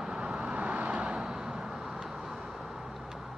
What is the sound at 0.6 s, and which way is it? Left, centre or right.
Vehicle, right.